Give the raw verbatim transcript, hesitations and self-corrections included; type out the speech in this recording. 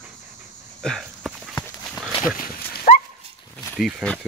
Defense.